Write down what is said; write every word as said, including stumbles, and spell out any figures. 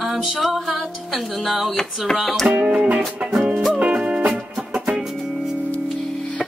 I'm sure hard to handle now it's around.